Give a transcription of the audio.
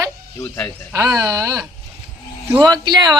એવું થાય થાય. હા, જો.